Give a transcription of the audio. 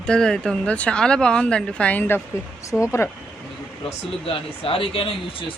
అయితే ఉందో చాలా బాగుందండి. 5.5కి సూపర్. మీకు డ్రెస్సులకు కానీ శారీకైనా యూజ్.